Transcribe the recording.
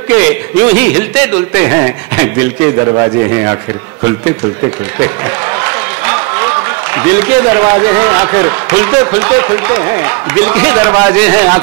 के यूं ही हिलते डुलते हैं, दिल के दरवाजे हैं आखिर खुलते खुलते खुलते हैं। दिल के दरवाजे हैं आखिर खुलते खुलते खुलते हैं, दिल के दरवाजे हैं।